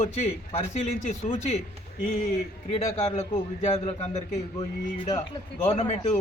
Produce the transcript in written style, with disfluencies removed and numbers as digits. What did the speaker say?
వచ్చి పరిశీలించి సూచి ఈ క్రీడాకారులకు, విద్యార్థులకు అందరికీ ఈడ గవర్నమెంట్.